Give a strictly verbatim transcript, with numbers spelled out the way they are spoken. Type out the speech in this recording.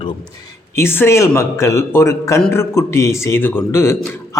Israel மக்கள் ஒரு கன்றுக்குட்டியை செய்து கொண்டு.